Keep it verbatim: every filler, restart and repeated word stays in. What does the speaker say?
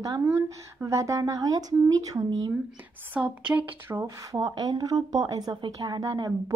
و در نهایت می‌تونیم subject رو، فاعل رو با اضافه کردن.